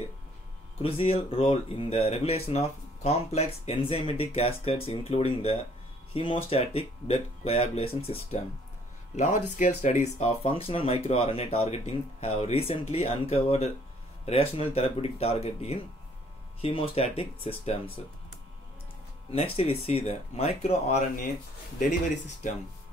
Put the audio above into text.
Crucial role in the regulation of complex enzymatic cascades, including the hemostatic blood coagulation system. Large-scale studies of functional microRNA targeting have recently uncovered rational therapeutic target in hemostatic systems. Next, we see the microRNA delivery system.